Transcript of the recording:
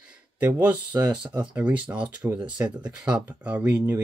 There was a recent article that said that the club are